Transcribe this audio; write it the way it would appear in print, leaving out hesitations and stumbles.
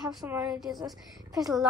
Have someone who does this. Press.